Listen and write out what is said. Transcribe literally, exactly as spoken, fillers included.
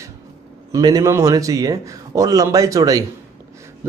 Minimum होने चाहिए। और लंबाई चौड़ाई।